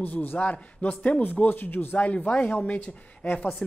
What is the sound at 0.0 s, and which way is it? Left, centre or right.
Speech, left.